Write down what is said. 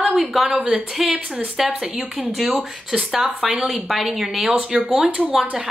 Now that we've gone over the tips and the steps that you can do to stop finally biting your nails, you're going to want to